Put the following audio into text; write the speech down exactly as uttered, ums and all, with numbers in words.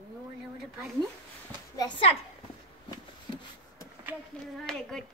Možemo da padne. Ne sad.